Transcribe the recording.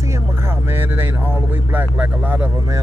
See in my car, man, it ain't all the way black like a lot of them, man.